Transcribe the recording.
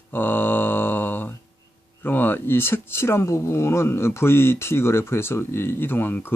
그러면 이 색칠한 부분은 VT 그래프에서 이동한.